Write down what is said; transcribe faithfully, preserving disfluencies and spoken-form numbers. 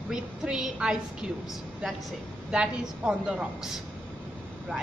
With three ice cubes. That's it. That is on the rocks. Right?